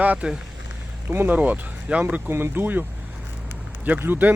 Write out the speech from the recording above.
Тому, народ, я вам рекомендую, як людина.